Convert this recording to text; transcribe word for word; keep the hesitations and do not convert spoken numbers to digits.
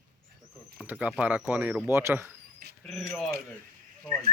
Така пара коней робоча.